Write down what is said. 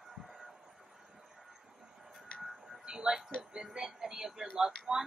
Do you like to visit any of your loved ones?